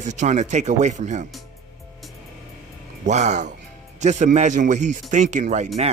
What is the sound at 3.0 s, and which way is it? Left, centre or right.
Speech, right.